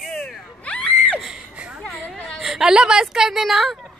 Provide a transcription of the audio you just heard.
अल्लाह बस कर देना।